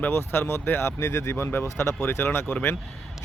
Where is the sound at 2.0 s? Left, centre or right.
Left.